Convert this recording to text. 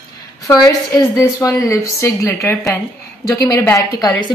First is this one lipstick glitter pen, जो कि मेरे बैग के कलर से।